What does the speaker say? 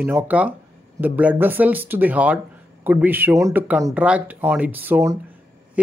MINOCA, the blood vessels to the heart could be shown to contract on its own.